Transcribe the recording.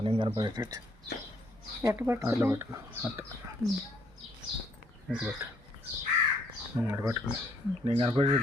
నేను కనపడేటట్టు. ఎట్ట పట్టుకో? అట్లా పట్టుకో, అట్ట. ఇంక పట్టు. అటు పట్టుకో, నేను కనపడేటట్టు.